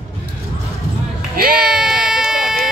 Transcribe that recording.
Yeah!